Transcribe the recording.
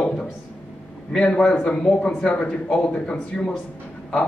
Adopters. Meanwhile, the more conservative older consumers are